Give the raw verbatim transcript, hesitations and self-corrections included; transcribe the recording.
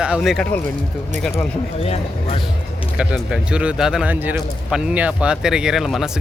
ಒಂದೇ ಕಟ್ವಲ್ ನಿಂತು ಒಂದೇ ಕಟ್ವಲ್ ಕಟ್ಟಲ್ ಒಂಚೂರು ದಾದನ ಅಂಜರು ಪನ್ಯ ಪಾತೆರೆ ಗೇರೆಲ್ಲ ಮನಸ್ಸು.